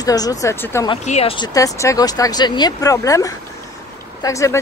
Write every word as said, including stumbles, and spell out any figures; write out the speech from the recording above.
Dorzucę, czy to makijaż, czy test czegoś, także nie problem. Także